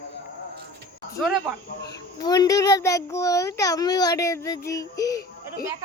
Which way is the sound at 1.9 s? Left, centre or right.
Centre.